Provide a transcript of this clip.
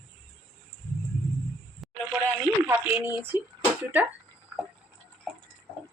ভালো করে আমি ভাপিয়ে নিয়েছি কচুটা।